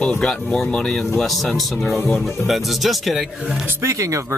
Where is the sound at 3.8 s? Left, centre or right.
Right.